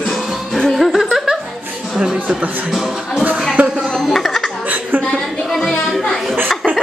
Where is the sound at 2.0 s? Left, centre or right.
Centre.